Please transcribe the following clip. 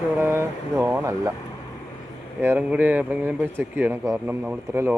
ഇവിടെ ഇത് ഓണല്ല. ഏറും കൂടി എവിടെയെങ്കിലും പോയി ചെക്ക് ചെയ്യണം. കാരണം നമ്മൾ ഇത്ര ലോ.